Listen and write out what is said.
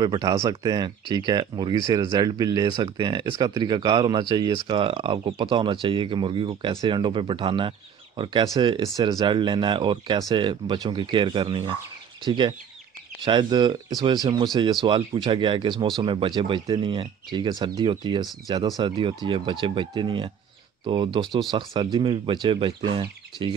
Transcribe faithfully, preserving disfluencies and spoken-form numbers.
पे बैठा सकते हैं, ठीक है, मुर्गी से रिज़ल्ट भी ले सकते हैं। इसका तरीक़ाकार होना चाहिए, इसका आपको पता होना चाहिए कि मुर्गी को कैसे अंडों पे बैठाना है और कैसे इससे रिज़ल्ट लेना है और कैसे बच्चों की केयर करनी है, ठीक है। शायद इस वजह से मुझसे ये सवाल पूछा गया है कि इस मौसम में बच्चे बचते नहीं हैं, ठीक है, सर्दी होती है, ज़्यादा सर्दी होती है, बच्चे बचते नहीं हैं। तो दोस्तों सख्त सर्दी में भी बच्चे बचते हैं, ठीक है।